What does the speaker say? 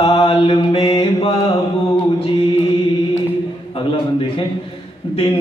में बाबूजी। अगला बंद देखें। दिन।